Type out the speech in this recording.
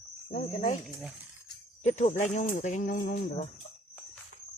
ยุงจังได จุดธูปไล่ยุงอยู่ก็ยังยุงยุงอยู่บ่